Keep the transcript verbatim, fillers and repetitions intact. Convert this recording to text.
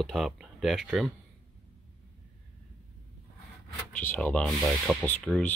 Top dash trim, just held on by a couple screws.